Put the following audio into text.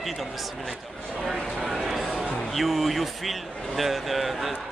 Speed on the simulator. You feel the